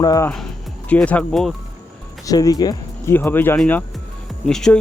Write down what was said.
আমরা চেয়ে থাকবো সেদিকে, কী হবে জানি না, নিশ্চয়ই।